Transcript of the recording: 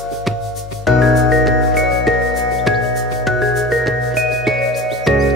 (no speech)